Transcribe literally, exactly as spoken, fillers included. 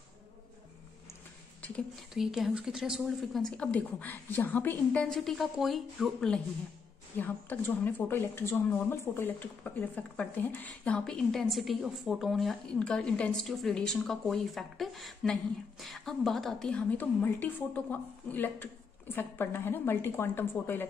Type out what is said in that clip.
ठीक है, तो ये क्या है उसकी थ्रेशोल्ड फ्रीक्वेंसी। अब देखो यहाँ पे इंटेंसिटी का कोई रोल नहीं है। यहाँ तक जो हमने फोटो इलेक्ट्रिक, जो हम normal photo electric effect पढ़ते हैं, यहाँ पे intensity of photon या इनका intensity of radiation का कोई इफेक्ट नहीं है। अब बात आती है, हमें तो multi photo electric effect पढ़ना है ना, multi quantum photo electric.